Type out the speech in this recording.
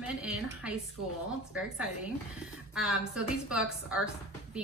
In high school. It's very exciting. So these books are